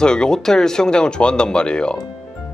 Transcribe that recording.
여기 호텔 수영장을 좋아한단 말이에요.